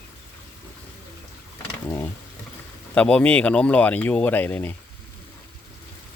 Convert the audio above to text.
นี่ ถ้าบ่มีขนมหล่อนี่อยู่บ่ได้เลยนี่